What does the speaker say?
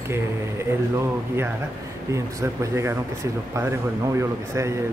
Que él lo guiara, y entonces después llegaron que si los padres o el novio o lo que sea, y